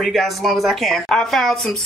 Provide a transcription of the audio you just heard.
For you guys as long as I can. I found some